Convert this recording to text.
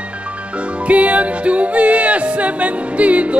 Quien te hubiese mentido.